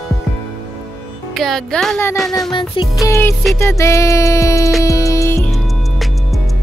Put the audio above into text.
Gagala na naman si Casey today!